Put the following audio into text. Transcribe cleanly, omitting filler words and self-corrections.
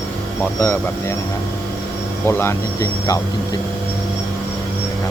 มอเตอร์แบบนี้นะฮะ โบราณจริงๆ เก่าจริงๆนะครับ